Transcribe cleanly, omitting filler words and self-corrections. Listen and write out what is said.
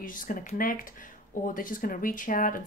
You're just going to connect, or they're just going to reach out and